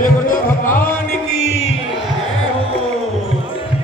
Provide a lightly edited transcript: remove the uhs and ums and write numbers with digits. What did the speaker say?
गुरुदेव भगवान की जय हो।